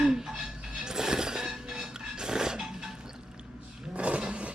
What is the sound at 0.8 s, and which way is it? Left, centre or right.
Music, centre.